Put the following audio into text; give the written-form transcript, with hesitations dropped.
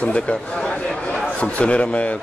Мислам дека функционираме.